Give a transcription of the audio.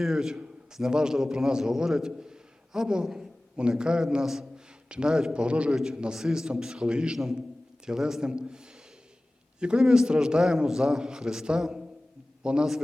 Зневажливо про нас говорять або уникають нас, чи навіть погрожують насильством психологічним, тілесним. І коли ми страждаємо за Христа, бо нас